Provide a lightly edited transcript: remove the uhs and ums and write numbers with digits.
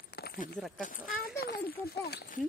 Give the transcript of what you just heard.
അതൊന്ന് എടുക്കട്ടെ.